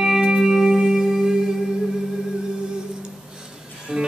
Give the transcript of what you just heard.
(no speech)